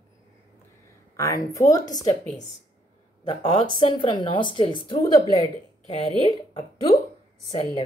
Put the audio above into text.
And fourth step is the oxygen from nostrils through the blood carried up to cell level.